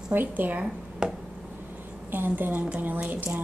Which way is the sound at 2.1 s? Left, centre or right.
Right.